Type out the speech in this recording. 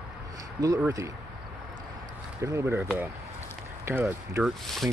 A little earthy. Get a little bit of kind of dirt clean.